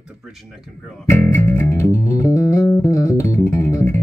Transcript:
The bridge and neck in parallel.